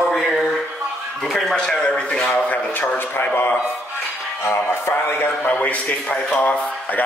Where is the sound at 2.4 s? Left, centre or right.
Left.